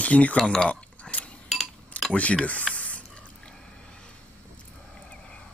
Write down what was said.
ひき肉感が美味しいです。